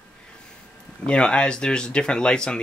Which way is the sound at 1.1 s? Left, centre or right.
Left.